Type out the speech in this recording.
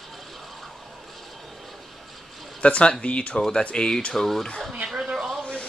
That's not the toad, that's a toad. Doesn't matter, they're all really